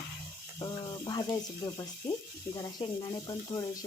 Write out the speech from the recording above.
भाजायचं व्यवस्थित. जरा शेंगदाणे पण थोडेसे.